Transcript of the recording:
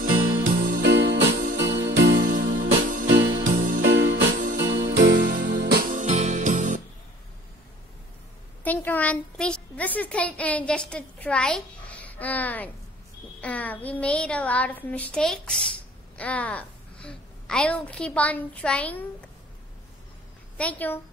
Thank you, man. Please, this is just a try. We made a lot of mistakes. I will keep on trying. Thank you.